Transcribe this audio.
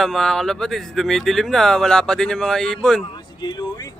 Mga kalapatids, dumidilim na. Wala pa din yung mga ibon. Si J. Louie.